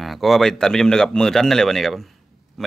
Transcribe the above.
ก็ไปท่านผู้ชมนะครับ มือสั่นนั่นเลยวันนี้ครับ